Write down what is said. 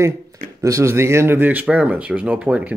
This is the end of the experiments. There's no point in